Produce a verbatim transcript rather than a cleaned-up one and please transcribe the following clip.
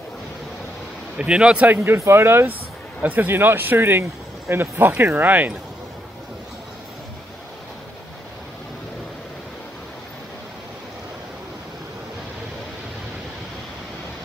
If you're not taking good photos, that's because you're not shooting in the fucking rain.